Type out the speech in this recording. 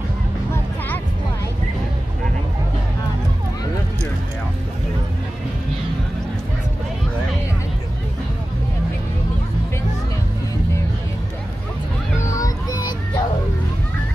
But that's why.